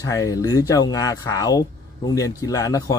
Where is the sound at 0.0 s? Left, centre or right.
Centre.